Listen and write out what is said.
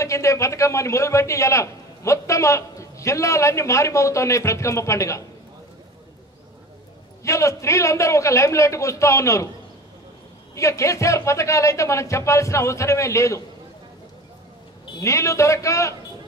కిందే బతుకమ్మని మొదలుపెట్టి ఇలా మొత్తం జిల్లాలన్నీ మారిమవుతున్నాయి బతుకమ్మ పండుగ. ఇలా స్త్రీలందరూ ఒక లైమ్ లైట్కు వస్తూ ఉన్నారు. ఇక కేసీఆర్ పథకాలు అయితే మనం చెప్పాల్సిన అవసరమే లేదు. నీళ్లు దొరక్క.